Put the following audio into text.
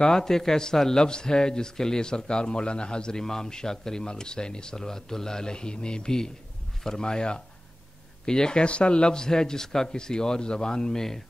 ज़कात एक ऐसा लफ्ज़ है जिसके लिए सरकार मौलाना हज़रत इमाम शाह करीम अल हुसैनी सल्लल्लाहु अलैहि ने भी फरमाया कि यह एक ऐसा लफ्ज़ है जिसका किसी और ज़बान में।